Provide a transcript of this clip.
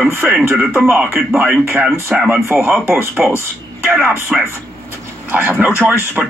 And fainted at the market buying canned salmon for her puss-puss. Get up, Smith! I have no choice but